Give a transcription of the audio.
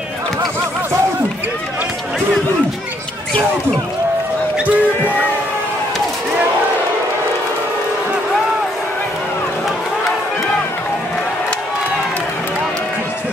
Foute. Triple. Foute. Triple.